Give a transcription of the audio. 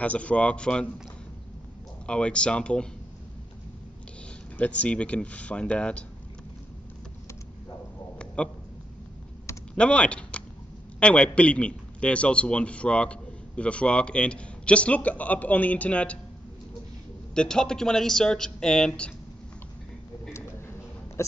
Has a frog for our example. Let's see if we can find that. Oh, never mind. Anyway, believe me, there's also one with a frog, and just look up on the internet the topic you want to research and